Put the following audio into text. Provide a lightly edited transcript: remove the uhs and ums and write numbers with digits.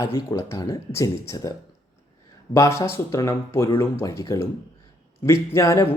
അരീക്കുളത്താണ് ജനിച്ചത്. ഭാഷാസൂത്രണം പൊരുളും വഴികളും, വിജ്ഞാനവും.